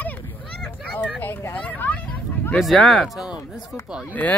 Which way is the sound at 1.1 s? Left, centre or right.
Left.